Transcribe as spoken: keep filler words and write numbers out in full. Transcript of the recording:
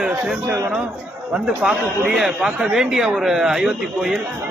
சுயம்சேவகனும் வந்து பார்க்கக்கூடிய பார்க்க வேண்டிய ஒரு அயோத்தி கோயில்.